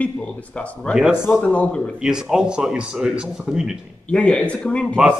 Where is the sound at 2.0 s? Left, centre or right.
Centre.